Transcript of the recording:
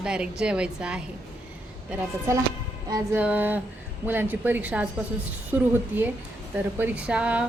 Direct जेवायचं आहे. तर आता चला, आज मुलांची परीक्षा आजपासून सुरू होती आहे. तर परीक्षा.